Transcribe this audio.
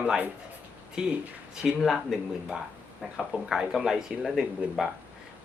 ไร ที่ชิ้นละ 10,000 บาทนะครับ ผมขายกำไรชิ้นละ 10,000 บาท